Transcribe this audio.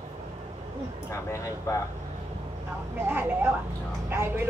แม่ให้เปล่า เอาแม่ให้แล้วอ่ะได้ด้วย